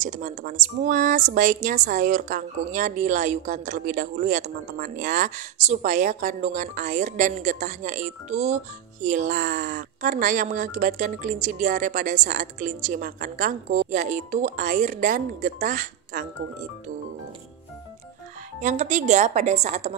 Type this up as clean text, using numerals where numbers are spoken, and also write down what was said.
Teman-teman semua, sebaiknya sayur kangkungnya dilayukan terlebih dahulu ya teman-teman ya, supaya kandungan air dan getahnya itu hilang. Karena yang mengakibatkan kelinci diare pada saat kelinci makan kangkung yaitu air dan getah kangkung itu. Yang ketiga, pada saat